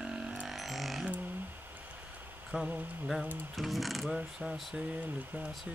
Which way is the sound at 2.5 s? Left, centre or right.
Centre.